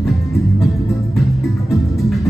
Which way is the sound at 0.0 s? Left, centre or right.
Centre.